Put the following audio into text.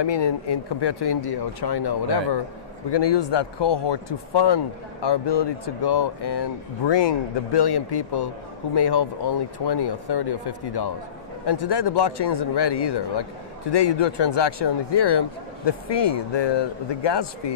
I mean, in compared to India or China or whatever, right. We're going to use that cohort to fund our ability to go and bring the billion people who may have only $20 or $30 or $50. And today the blockchain isn't ready either. Like today you do a transaction on Ethereum, the fee, the gas fee